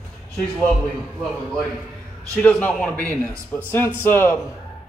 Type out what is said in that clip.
She's a lovely, lovely lady. She does not want to be in this, but since